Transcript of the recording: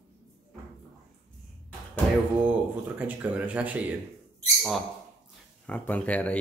Pera aí, eu vou trocar de câmera, já achei ele. Ó, a pantera aí.